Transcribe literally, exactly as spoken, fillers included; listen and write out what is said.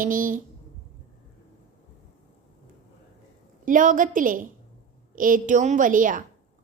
ലോകത്തിലെ ഏറ്റവും വലിയ.